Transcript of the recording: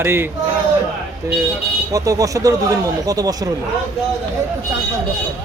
বাড়ি। কত বছর ধরে দুজন বন্ধু? কত বছর হলো? এই তো 4-5 বছর।